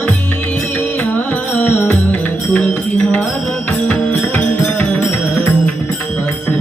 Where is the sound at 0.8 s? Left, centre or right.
Left.